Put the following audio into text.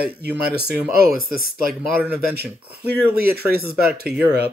You might assume, oh, it's this like modern invention. Clearly it traces back to Europe.